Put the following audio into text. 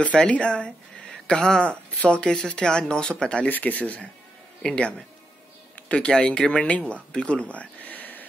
तो फैल ही रहा है। कहाँ 100 केसेस थे, आज 945 केसेस हैं इंडिया में। तो क्या इंक्रीमेंट नहीं हुआ? बिल्कुल हुआ है।